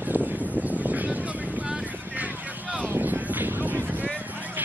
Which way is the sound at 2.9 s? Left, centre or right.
Right.